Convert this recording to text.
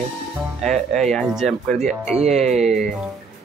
यहाँ से जंप कर दिया ये।